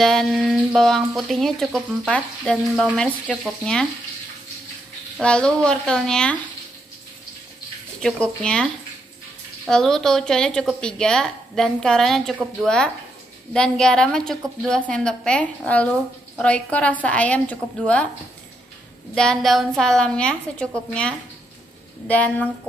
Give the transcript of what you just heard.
Dan bawang putihnya cukup 4 dan bawang merah secukupnya. Lalu wortelnya secukupnya. Lalu tauconya cukup 3 dan karanya cukup 2 dan garamnya cukup 2 sendok teh. Lalu Royco rasa ayam cukup 2 dan daun salamnya secukupnya dan.